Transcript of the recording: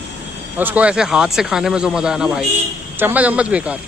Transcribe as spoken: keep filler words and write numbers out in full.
और उसको ऐसे हाथ से खाने में जो मज़ा है ना भाई, चम्मच चम्मच बेकार।